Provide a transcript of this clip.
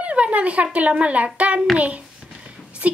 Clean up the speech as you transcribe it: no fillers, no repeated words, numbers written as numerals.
Van a dejar que la mala gane. Si